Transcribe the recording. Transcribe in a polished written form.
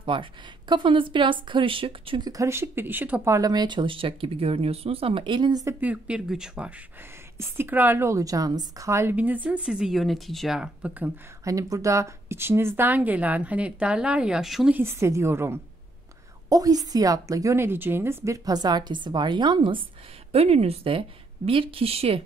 Var. Kafanız biraz karışık çünkü karışık bir işi toparlamaya çalışacak gibi görünüyorsunuz ama elinizde büyük bir güç var. İstikrarlı olacağınız, kalbinizin sizi yöneteceği, bakın hani burada içinizden gelen, hani derler ya şunu hissediyorum. O hissiyatla yöneleceğiniz bir pazartesi var. Yalnız önünüzde bir kişi.